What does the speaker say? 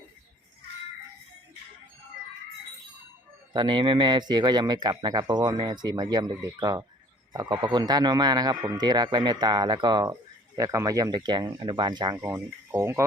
ตอนนี้แม่แม่ FC ก็ยังไม่กลับนะครับ เพราะว่าแม่ FC มาเยี่ยมเด็กๆก็ ขอบพระคุณท่านมากๆนะครับ ผมที่รักและเมตตาแล้วก็ได้เข้ามาเยี่ยมเด็กแก๊งอนุบาลช้างโขงก็